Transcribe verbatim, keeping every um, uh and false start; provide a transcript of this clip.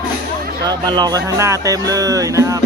ก็มารอกันข้างหน้าเต็มเลยนะครับ